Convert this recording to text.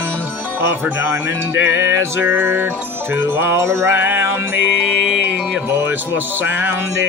Of her diamond desert to all around me, a voice was sounding.